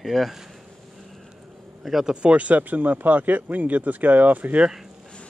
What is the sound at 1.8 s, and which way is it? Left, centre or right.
Speech, centre.